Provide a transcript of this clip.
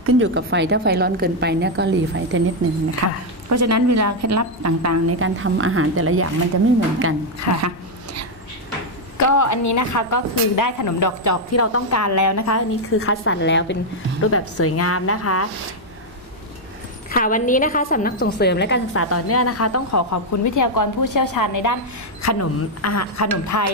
ขึ้นอยู่กับไฟถ้าไฟร้อนเกินไปเนี่ยก็หรี่ไฟแต่นิดหนึ่งนะคะเพราะฉะนั้นเวลาเคล็ดลับต่างๆ ในการทำอาหารแต่ละอย่างมันจะไม่เหมือนกันนะคะ ก็อันนี้นะคะก็คือได้ขนมดอกจอกที่เราต้องการแล้วนะคะอันนี้คือคัดสรรแล้วเป็นรูปแบบสวยงามนะคะ ค่ะวันนี้นะคะสำนักส่งเสริมและการศึกษาต่อเนื่องนะคะ ต้องขอขอบคุณวิทยากรผู้เชี่ยวชาญในด้านขนมอาหารขนมไทย